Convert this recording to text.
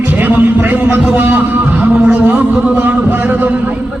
ക്ഷേമം, പ്രേമം അഥവാ കാമമുളവാക്കുന്നതാണ് ഭാരതം.